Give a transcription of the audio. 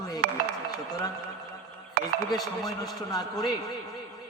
হয়ে গিয়েছে। সুতরাং ফেসবুকে সময় নষ্ট না করে।